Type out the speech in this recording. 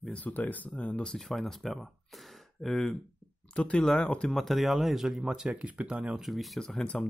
Więc tutaj jest dosyć fajna sprawa. To tyle o tym materiale. Jeżeli macie jakieś pytania, oczywiście zachęcam.